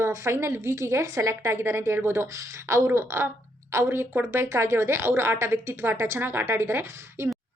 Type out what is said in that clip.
Final ವೀಕಿಗೆ select ಆಗಿದ್ದಾರೆ ಅಂತ ಹೇಳ್ಬೋದು. ಅವರು ಅವರಿಗೆ ಕೊಡಬೇಕಾಗಿರೋದೇ ಅವರು ಆಟ, ವ್ಯಕ್ತಿತ್ವ ಆಟ, ಚೆನ್ನಾಗಿ ಆಟ ಆಡಿದ್ದಾರೆ. ಈ.